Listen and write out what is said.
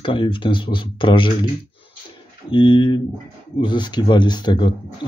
I w ten sposób prażyli i uzyskiwali z tego